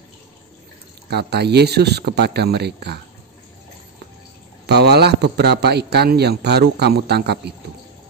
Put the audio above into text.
Kata Yesus kepada mereka, "Bawalah beberapa ikan yang baru kamu tangkap itu."